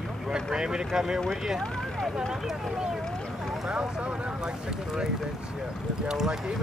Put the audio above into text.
You want Grammy to come here with you? Well, some of them like 6 or 8 inch, yeah. You know, like even.